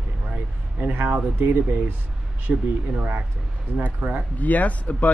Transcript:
Right? And how the database should be interacting. Isn't that correct? Yes, but